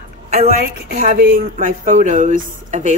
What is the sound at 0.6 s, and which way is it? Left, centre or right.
Speech, right.